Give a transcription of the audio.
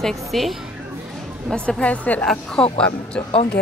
Taxi. My surprise said akukho kwamntu.